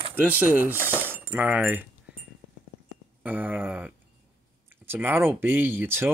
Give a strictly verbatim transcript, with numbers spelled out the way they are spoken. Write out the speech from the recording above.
This is my, uh, it's a Model B utility.